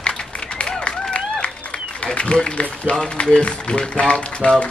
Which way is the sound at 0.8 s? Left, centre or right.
Left.